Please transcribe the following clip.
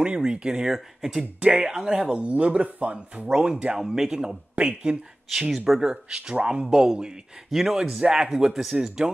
Tony Rican here, and today I'm gonna have a little bit of fun throwing down making a bacon cheeseburger stromboli. You know exactly what this is, don't